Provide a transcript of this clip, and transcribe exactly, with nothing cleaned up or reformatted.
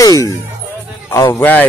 All right.